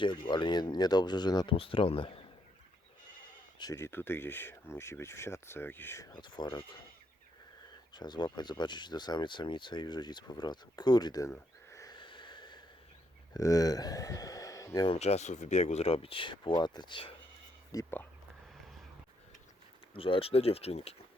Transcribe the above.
Dzielił, ale niedobrze, że na tą stronę. Czyli tutaj gdzieś musi być w siatce jakiś otworek. Trzeba złapać, zobaczyć, czy to samiec, samica i wrzucić z powrotem. Kurde no. Nie mam czasu wybiegu zrobić, płatać. Lipa. Grzeczne dziewczynki.